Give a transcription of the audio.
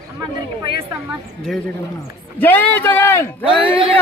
అమ్మ అందరికి పోయేస్తామ్మా. జై జగన్. జై జగన్.